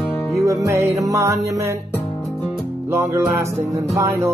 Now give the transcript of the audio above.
You have made a monument longer lasting than vinyl.